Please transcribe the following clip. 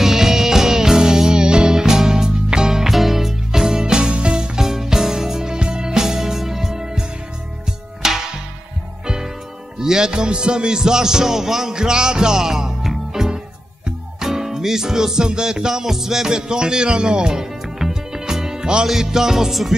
Jednom sam izašao van grada, mislio sam da je tamo sve betonirano, ali i tamo su bili.